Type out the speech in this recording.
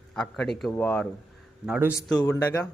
అక్కడికి వారు నడుస్తూ ఉండగా.